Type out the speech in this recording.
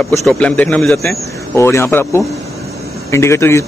आपको stop lamp देखने मिल जाते हैं और यहाँ पर आपको इंडिकेटर की।